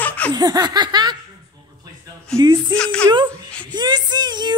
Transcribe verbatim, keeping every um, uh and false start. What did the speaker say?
You see you? You see you?